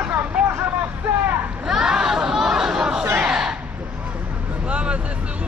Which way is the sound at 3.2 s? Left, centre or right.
Centre.